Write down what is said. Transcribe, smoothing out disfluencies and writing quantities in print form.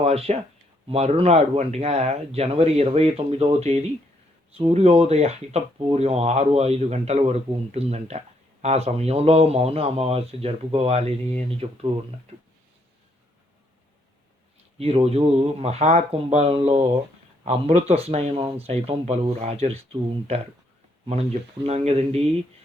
అమావాస్య మరునాడు అంటే జనవరి 29వ తేదీ సూర్యోదయ హితపూర్యం 6:05 గంటల వరకు ఉంటుందంట. ఆ సమయంలో మౌన అమావాస్య జరుపుకోవాలి అని చెబుతూ ఉన్నారు. ఈరోజు మహాకుంభంలో అమృత స్నానం సైతం పలువురు ఆచరిస్తూ ఉంటారు. మనం చెప్పుకున్నాం కదండి.